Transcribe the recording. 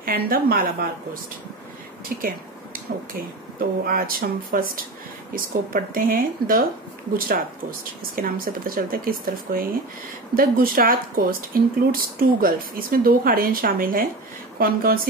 And the Malabar coast. ठीक है, okay. तो आज हम फर्स्ट इसको पढ़ते हैं, the Gujarat coast. इसके नाम से पता चलता है किस तरफ को है ये। The Gujarat coast includes two gulf. इसमें दो खाड़ियां शामिल है। कौन कौन सी?